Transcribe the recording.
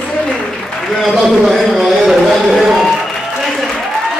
Un gran aplauso para Gema, caballero. Grande, Gema. Gracias.